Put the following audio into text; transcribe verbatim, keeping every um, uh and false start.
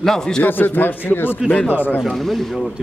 Լավ, իսկապես մեր շփոթություն առաջանում էլի ժողովրդի։